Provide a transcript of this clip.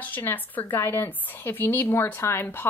Ask for guidance. If you need more time, pause.